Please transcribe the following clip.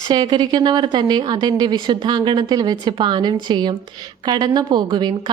ശേഖരിക്കുന്നവർ തന്നെ അതെന്റെ വിശുദ്ധാങ്കണത്തിൽ വെച്ച് പാനം ചെയ്യും. കടന്നു പോകുവിൻ.